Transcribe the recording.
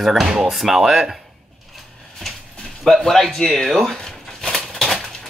They're going to be able to smell it. But what I do